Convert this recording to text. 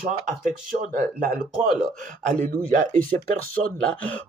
Affectionnent l'alcool. Alléluia. Et ces personnes-là